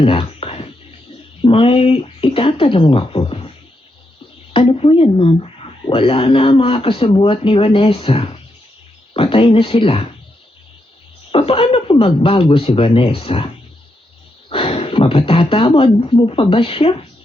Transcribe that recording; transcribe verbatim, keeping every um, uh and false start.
Anak, may itatanong ako. Ano po yan, Mom? Wala na ang mga kasabuat ni Vanessa. Patay na sila. Paano kung magbago si Vanessa? Mapatatawad mo pa ba siya?